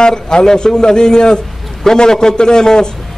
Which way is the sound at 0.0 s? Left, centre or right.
Left.